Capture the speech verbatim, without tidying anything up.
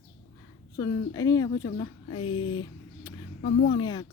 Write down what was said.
ส่วนไอ้นี่ผู้ชมเนาะไอ้ มะม่วงเนี่ย